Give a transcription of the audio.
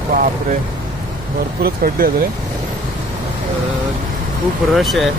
बापरे, भरपूरच खड्डे आहेत रे. खूप रश आहे.